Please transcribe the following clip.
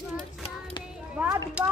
Վատ։